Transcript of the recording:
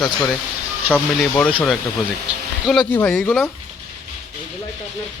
কাজ করে, সব মিলিয়ে বড় সড়ো একটা প্রজেক্ট। এগুলো কি ভাই? এগুলো? এগুলাই তো আপনার।